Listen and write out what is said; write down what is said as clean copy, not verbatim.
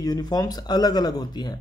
Uniforms अलग अलग होती हैं।